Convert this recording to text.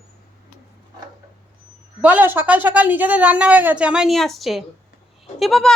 বলো, সকাল সকাল নিজেদের রান্না হয়ে গেছে, আমায় নিয়ে আসছে। এ বাবা।